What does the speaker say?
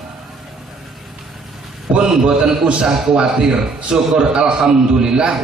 Pun boten usah kuatir, syukur alhamdulillah.